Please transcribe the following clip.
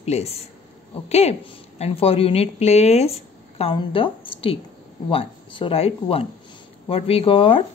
Place. Okay, and for unit place, count the stick 1. So write 1. What we got?